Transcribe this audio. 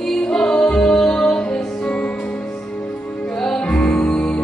Oh Jesús, camina.